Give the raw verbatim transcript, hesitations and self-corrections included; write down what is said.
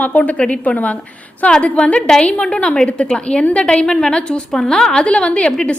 Account credit பண்ணுவாங்க. So அதுக்கு வந்து டைமண்டும் நம்ம எடுத்துக்கலாம். எந்த டைமண்ட் வேணால் சூஸ் பண்ணலாம். அதில் வந்து எப்படி.